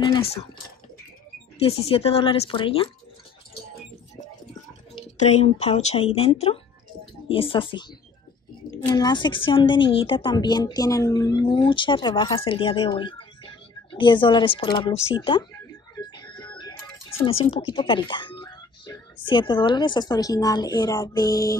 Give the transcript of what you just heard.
Miren eso. $17 por ella. Trae un pouch ahí dentro y es así. En la sección de niñita también tienen muchas rebajas el día de hoy. $10 por la blusita. Se me hace un poquito carita. $7. Esta original era de